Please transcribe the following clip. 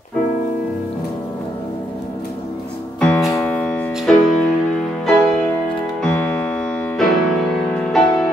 (no speech)